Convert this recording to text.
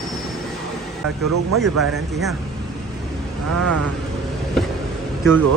Crew mới vừa về nè anh chị ha. Chưa rửa.